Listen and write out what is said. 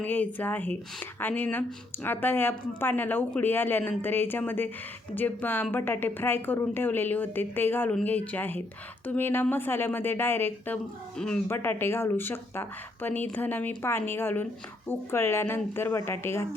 घ्यायचं आहे. आणि ना आता ह्या पाण्याला उकळी आल्यानंतर याच्यामध्ये जे बटाटे फ्राय करून ठेवलेले होते ते घालून घ्यायचे आहेत. तुम्ही ना मसाल्यामध्ये डायरेक्ट बटाटे घालू शकता, पण इथं ना मी पाणी घालून उकळल्यानंतर बटाटे घातले.